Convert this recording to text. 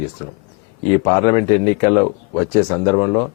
చేస్తున్నాం. ఈ పార్లమెంట్ ఎన్నికలు వచ్చే సందర్భంలో.